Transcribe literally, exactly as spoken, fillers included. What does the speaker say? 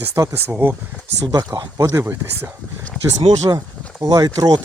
Дістати свого судака, подивитися, чи зможе лайтрод.